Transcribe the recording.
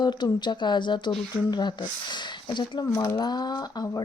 तुमच्या काळजात रुतून राहतात. याच्यातलं मला आवड.